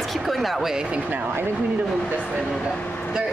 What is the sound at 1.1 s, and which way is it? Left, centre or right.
Speech, right.